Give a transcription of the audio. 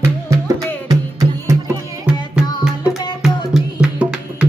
मेरी धीमी है चाल मैं तो चींटी।